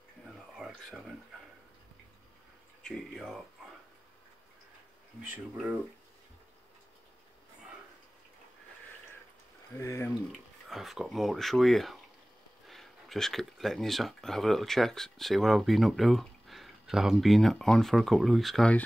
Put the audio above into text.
RX-7, GTR, Subaru. I've got more to show you. Just letting you have a little check, see what I've been up to. So I haven't been on for a couple of weeks, guys.